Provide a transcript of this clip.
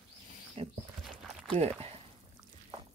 Good.